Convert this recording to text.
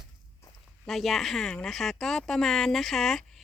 ระยะห่างนะคะก็ประมาณนะคะ